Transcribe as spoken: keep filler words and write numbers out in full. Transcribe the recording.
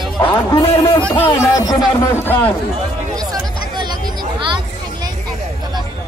অর্জুনের মুস্কান, অর্জুনের মুস্কান। ছোট থাকলে কিন্তু ধার থাকলে।